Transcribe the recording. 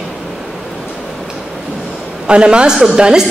और नमाज को दानिस्ता।